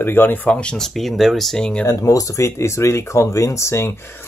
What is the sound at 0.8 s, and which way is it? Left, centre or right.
Speech, centre.